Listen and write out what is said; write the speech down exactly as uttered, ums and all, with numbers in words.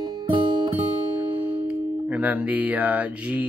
And then the uh, G.